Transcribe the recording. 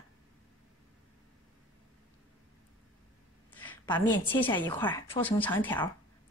把面切下一块，搓成长条。